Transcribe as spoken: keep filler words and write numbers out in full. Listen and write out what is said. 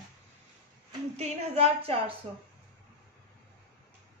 तीन हज़ार चार सौ।